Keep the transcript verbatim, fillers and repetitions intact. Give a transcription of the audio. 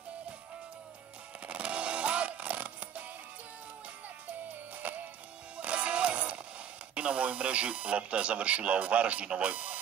Dinamovoj mreži, lopta je završila u Varaždinovoj.